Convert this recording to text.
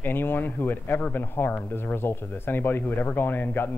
Anyone who had ever been harmed as a result of this, anybody who had ever gone in, gotten